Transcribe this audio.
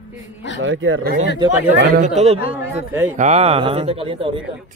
¿Sabes qué arroz? Todo. Ah, ajá. Se siente caliente ahorita.